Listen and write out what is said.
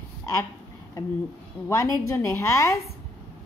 এক ওয়ানের জন্য হ্যাজ।